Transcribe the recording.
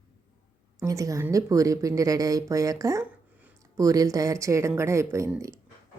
ఇదిగోండి, పూరీ పిండి రెడీ అయిపోయాక పూరీలు తయారు చేయడం కూడా అయిపోయింది.